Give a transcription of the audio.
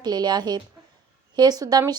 टाकलेले आहेत. हे सुद्धा मी.